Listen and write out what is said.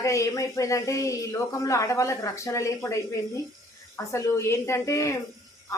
ఏమైపోయిందంటే ఈ లోకంలో ఆడవాళ్ళకి రక్షణ లేకుండా అయిపోయింది. అసలు ఏంటంటే.